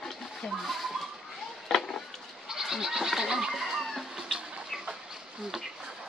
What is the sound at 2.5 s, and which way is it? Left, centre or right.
Goat, centre.